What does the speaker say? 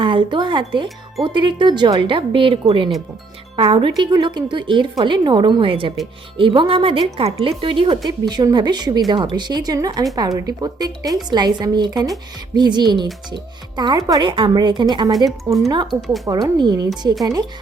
আলতো হাতে অতিরিক্ত জলটা বের করে নেব। পাউরুটিগুলো কিন্তু এর ফলে নরম হয়ে যাবে এবং আমাদের কাটলেট তৈরি হতে ভীষণভাবে সুবিধা হবে। সেই জন্য আমি পাউরুটি প্রত্যেকটাই স্লাইস আমি এখানে ভিজিয়ে নিচ্ছি। তারপরে আমরা এখানে আমাদের অন্য উপকরণ নিয়ে নিচ্ছি। এখানে।